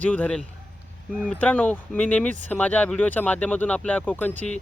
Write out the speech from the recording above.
जीव धरेल. मित्रांनो, मी नेहमीच माझ्या व्हिडिओच्या माध्यमातून आपल्या कोकणची.